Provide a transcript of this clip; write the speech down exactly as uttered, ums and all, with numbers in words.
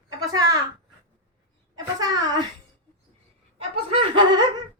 এপচা এপচা এপচা।